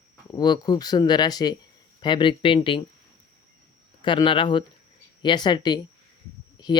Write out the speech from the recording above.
व खूप सुंदर असे फॅब्रिक पेंटिंग करणार आहोत. यासाठी ही.